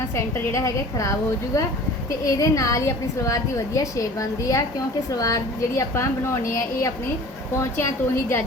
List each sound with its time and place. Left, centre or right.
0.3 s a woman's voice: left
7.6 s a woman's voice: left